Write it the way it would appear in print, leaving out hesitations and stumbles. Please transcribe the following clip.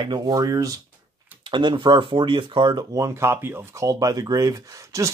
Warriors. And then for our 40th card, 1 copy of Called by the Grave, just